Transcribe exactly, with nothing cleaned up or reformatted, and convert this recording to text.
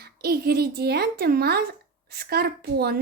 Інгредієнти маскарпоне.